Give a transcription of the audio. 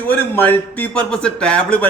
ഒരു multi purpose table.